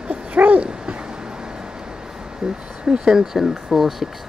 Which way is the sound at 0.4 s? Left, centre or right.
Right.